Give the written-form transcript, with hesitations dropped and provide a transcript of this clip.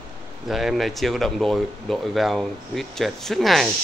Giờ em này chưa có động đội vào rít choẹt suốt ngày.